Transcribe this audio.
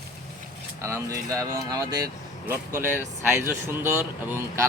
আলহামদুলিল্লাহ। এবং আমাদের লটকলের সাইজও সুন্দর এবং।